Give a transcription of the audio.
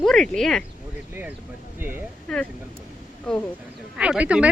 3 ಇಡ್ಲಿ? 3 ಇಡ್ಲಿ, 2 ಬಜ್ಜಿ, single puri. ಓಹೋ, ಹೊಟ್ಟೆ ತುಂಬ.